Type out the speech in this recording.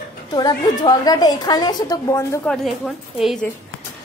তোরা আপনি ঝগড়াটা এখানে এসে তো বন্ধ কর। দেখুন এই যে।